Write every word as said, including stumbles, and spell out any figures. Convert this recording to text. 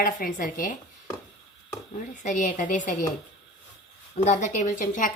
ಬೇಡ ಫ್ರೆಂಡ್ಸ್ ಅದಕ್ಕೆ. ನೋಡಿ, ಸರಿ ಆಯ್ತು, ಅದೇ ಸರಿ ಆಯ್ತು. ಒಂದು ಅರ್ಧ ಟೇಬಲ್ ಚಮಚ ಹಾಕಿ.